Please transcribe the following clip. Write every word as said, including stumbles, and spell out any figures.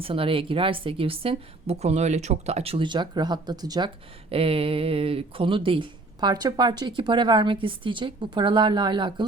İnsan araya girerse girsin bu konu öyle çok da açılacak, rahatlatacak e, konu değil. Parça parça iki para vermek isteyecek. Bu paralarla alakalı.